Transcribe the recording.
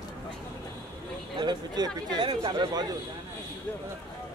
पीछे पीछे, अरे बाजू।